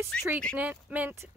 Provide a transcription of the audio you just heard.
Treatment.